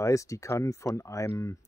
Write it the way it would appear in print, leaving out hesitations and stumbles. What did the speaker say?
Heißt, die kann von einem